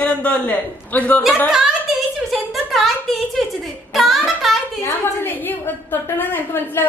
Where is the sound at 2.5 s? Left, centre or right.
Centre.